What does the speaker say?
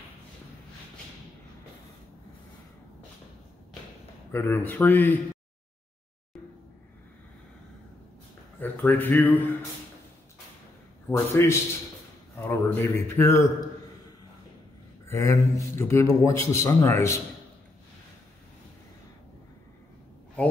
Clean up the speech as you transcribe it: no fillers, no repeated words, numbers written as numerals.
Bedroom 3. That great view, northeast, out over Navy Pier, and you'll be able to watch the sunrise.